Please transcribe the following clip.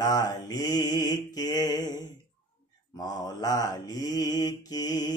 अली के मौला अली की।